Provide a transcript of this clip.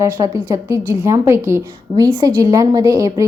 महाराष्ट्रातील 36 जिल्ह्यांपैकी 20 जिल्ह्यांमध्ये एप्रिल.